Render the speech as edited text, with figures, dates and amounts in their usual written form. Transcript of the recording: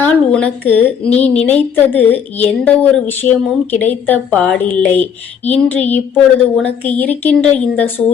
உனக்கு நீ நினைத்தது எந்த ஒரு விஷயமும் கிடைத்த பாடில்லை. இன்று இப்பொழுது உனக்கு இருக்கின்ற இந்த